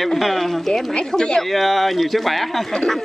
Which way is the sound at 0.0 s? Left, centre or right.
Centre.